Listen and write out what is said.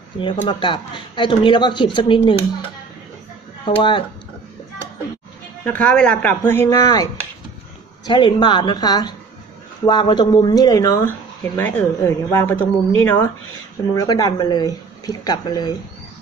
ทีนี้เราก็มากลับไอ้ตรงนี้เราก็ขีบสักนิดนึง เพราะว่า นะคะ เวลากลับเพื่อให้ง่าย ใช้เหรียญบาทนะคะ วางไปตรงมุมนี่เลยเนาะเห็นไหมเดี๋ยววางไปตรงมุมนี่เนาะตรงมุมแล้วก็ดันมาเลยพลิกกลับมาเลย